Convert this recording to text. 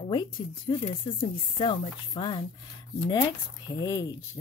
Wait to do this. This is going to be so much fun. Next page.